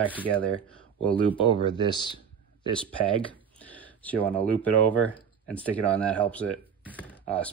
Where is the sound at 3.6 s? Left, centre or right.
Centre.